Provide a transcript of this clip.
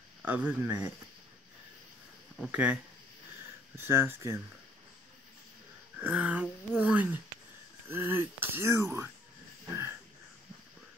Of admit. Okay. Let's ask him. 1, 2.